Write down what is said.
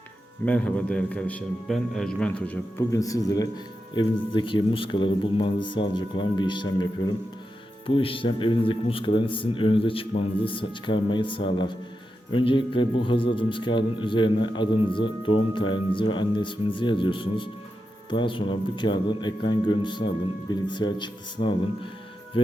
Merhaba değerli kardeşlerim, ben Ercüment Hoca. Bugün sizlere evinizdeki muskaları bulmanızı sağlayacak olan bir işlem yapıyorum. Bu işlem evinizdeki muskaların sizin önünüze çıkarmayı sağlar. Öncelikle bu hazırladığımız kağıdın üzerine adınızı, doğum tarihinizi ve anne isminizi yazıyorsunuz. Daha sonra bu kağıdın ekran görüntüsünü alın, bilgisayar çıktısını alın ve